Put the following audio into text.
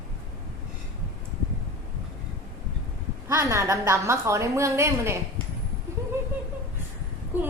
ผ้าหนาดำๆมาเขาในเมืองได้มั้ยเนี่ย กุ้ง